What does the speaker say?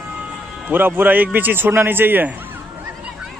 पूरा पूरा, एक भी चीज छोड़ना नहीं चाहिए।